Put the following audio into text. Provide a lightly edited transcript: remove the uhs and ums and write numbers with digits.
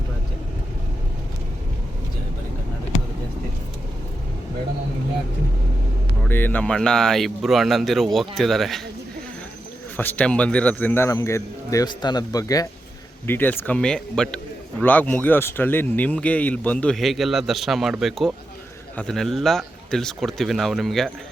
ರಾಜ್ಯ ಬರೀ ಕರ್ನಾಟಕದವರು ಜಾಸ್ತಿ. ಬೇಡ, ನಾನು ಇಲ್ಲೇ ಹಾಕ್ತೀನಿ. ನೋಡಿ, ನಮ್ಮ ಅಣ್ಣ ಇಬ್ಬರು ಅಣ್ಣಂದಿರು ಹೋಗ್ತಿದ್ದಾರೆ. ಫಸ್ಟ್ ಟೈಮ್ ಬಂದಿರೋದ್ರಿಂದ ನಮಗೆ ದೇವಸ್ಥಾನದ ಬಗ್ಗೆ ಡೀಟೇಲ್ಸ್ ಕಮ್ಮಿ. ಬಟ್ ವ್ಲಾಗ್ ಮುಗಿಯೋ ಅಷ್ಟರಲ್ಲಿ ನಿಮಗೆ ಇಲ್ಲಿ ಬಂದು ಹೇಗೆಲ್ಲ ದರ್ಶನ ಮಾಡಬೇಕು, ಅದನ್ನೆಲ್ಲ ತಿಳಿಸ್ಕೊಡ್ತೀವಿ ನಾವು ನಿಮಗೆ.